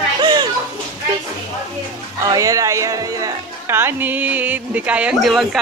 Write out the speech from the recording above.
Oh, yan na, yan na, yan na. Kanin. Di kayang di magkanin.